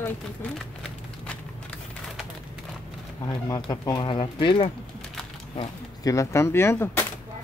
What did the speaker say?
Ay, Marta, ponga las pilas. Ah, que la están viendo.